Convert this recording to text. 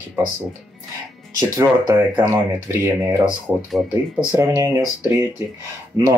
посуды. Четвертая экономит время и расход воды по сравнению с третьей, но